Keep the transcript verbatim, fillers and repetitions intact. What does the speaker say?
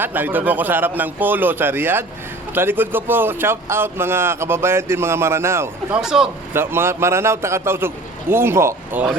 Nandito po ako sa harap ng Polo sa Riyadh. Sa likod ko po, shout out mga kababayan din mga Maranao. Tausog! Sa mga Maranao, taga Tausog, Uungko. O,